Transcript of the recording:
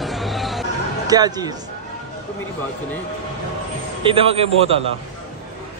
क्या चीज़? तो मेरी बात सुने, एक दफ़ा के बहुत आला।